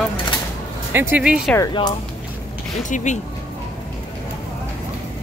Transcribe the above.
MTV shirt, y'all. MTV.